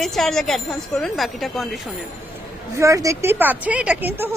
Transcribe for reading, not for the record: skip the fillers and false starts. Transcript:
Charge আগে advance করবেন, বাকিটা কন্ডিশনে। ভিউয়ার্স দেখতেই পাচ্ছেন, এটা কিন্তু।